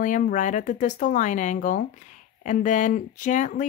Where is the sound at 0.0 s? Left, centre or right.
Left.